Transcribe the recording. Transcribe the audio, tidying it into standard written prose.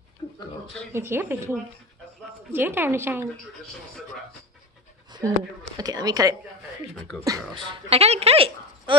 Good girls. It's your birthday. It's your time to shine. Okay, let me cut it. Where's my good girls? I gotta cut it. Oh.